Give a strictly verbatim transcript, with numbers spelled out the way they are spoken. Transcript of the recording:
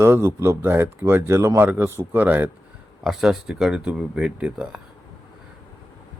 सहज उपलब्ध आहेत किंवा जलमार्ग सुकर आहेत, अशाच ठिकाणी तुम्ही भेट देता.